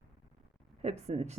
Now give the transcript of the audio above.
Hepsinin içine.